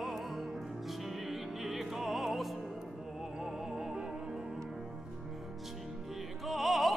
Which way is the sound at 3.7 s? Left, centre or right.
Centre.